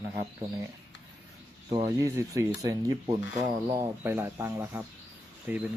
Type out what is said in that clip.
นะครับ ตัวนี้ ตัว 24 เซนญี่ปุ่นก็ล่อไปหลายตังค์แล้วครับ ตีเป็น